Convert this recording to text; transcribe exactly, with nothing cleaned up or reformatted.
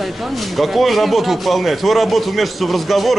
Какую он работу выполняет? Его работу вмешиваться в разговор.